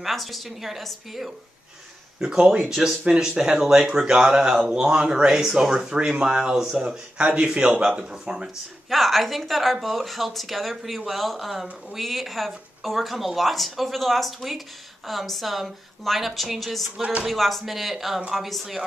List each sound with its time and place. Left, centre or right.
0.0 s speech: centre
2.1 s speech: centre
2.7 s speech: centre
7.2 s a man's voice: centre
8.9 s speech: centre